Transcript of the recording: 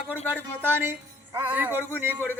కొడుకు ఆడి పోతాని, నీ కొడుకు నీ కొడుకు.